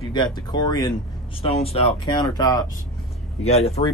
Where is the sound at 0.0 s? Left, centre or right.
Centre.